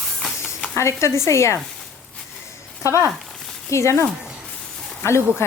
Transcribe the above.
আরেকটা দিছে ইয়া, খাবা কি জানো, আলু বোখারা।